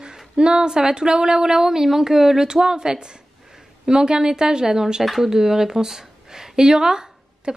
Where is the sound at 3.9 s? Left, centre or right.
Right.